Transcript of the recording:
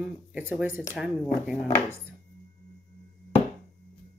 It's a waste of time you working on this.